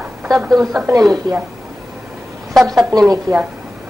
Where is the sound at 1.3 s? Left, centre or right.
Right.